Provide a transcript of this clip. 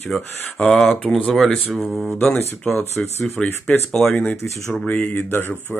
То назывались в данной ситуации цифры и в 5500 рублей, и даже в